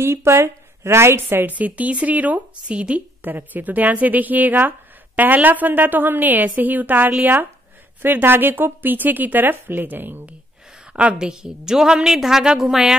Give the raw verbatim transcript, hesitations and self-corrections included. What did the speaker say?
पर right side से तीसरी रो सीधी तरफ से। तो ध्यान से देखिएगा, पहला फंदा तो हमने ऐसे ही उतार लिया, फिर धागे को पीछे की तरफ ले जाएंगे। अब देखिए जो हमने धागा घुमाया।